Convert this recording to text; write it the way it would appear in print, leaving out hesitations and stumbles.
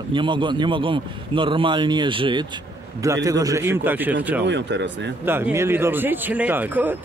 Nie mogą normalnie żyć, dlatego że im tak się chciało. Teraz, nie? Tak, mieli dobry. Żyć lekko. Tak.